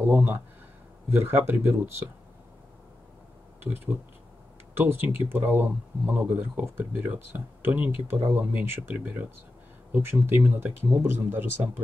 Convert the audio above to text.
Поролона верха приберутся. То есть вот толстенький поролон много верхов приберется, тоненький поролон меньше приберется. В общем-то, именно таким образом даже сам